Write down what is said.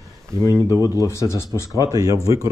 І мені доводилося все це спускати, я б використав.